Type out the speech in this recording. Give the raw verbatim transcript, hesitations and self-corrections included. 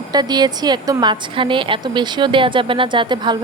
দিয়েছি একদম মাঝখানে, এত বেশিও দেওয়া যাবে না যাতে ভালো।